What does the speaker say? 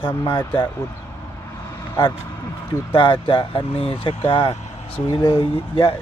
dhammā ca accutā ca anejakā, sūleyyarucirā